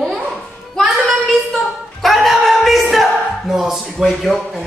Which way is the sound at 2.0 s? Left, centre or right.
Centre.